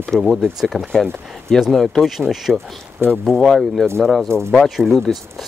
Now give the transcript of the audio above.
Приводить секонд-хенд. Я знаю точно, що буваю неодноразово, бачу, люди.